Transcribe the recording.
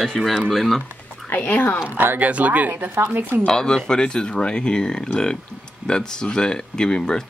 She rambling, no? I am. All right, guys, look at The fountain makes me nervous. All the footage is right here. Look, that's Suzette giving birth.